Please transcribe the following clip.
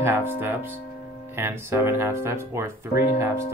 Half steps and 7 half steps, or 3 half steps.